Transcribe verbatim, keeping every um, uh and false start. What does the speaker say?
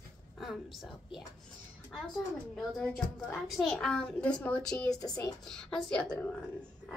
Um, so yeah. I also have another jumbo. Actually, um, this mochi is the same as the other one.